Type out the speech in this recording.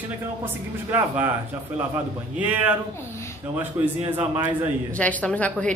Que não conseguimos gravar. Já foi lavado o banheiro, tem umas coisinhas a mais aí. Já estamos na correria.